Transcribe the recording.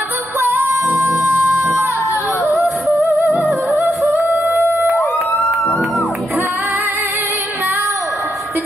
The world. I'm out.